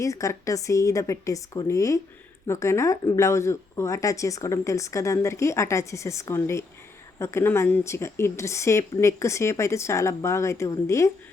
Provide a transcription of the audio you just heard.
కరెక్ట్గా సీదా పెట్టేసుకొని, ఓకేనా? బ్లౌజు అటాచ్ చేసుకోవడం తెలుసు కదా అందరికీ, అటాచ్ చేసేసుకోండి, ఓకేనా? మంచిగా ఈ shape, neck shape అయితే చాలా బాగా అయితే ఉంది.